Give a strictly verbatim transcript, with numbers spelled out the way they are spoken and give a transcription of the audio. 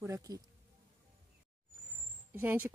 Por aqui. Gente,